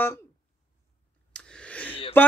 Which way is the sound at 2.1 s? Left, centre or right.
Left.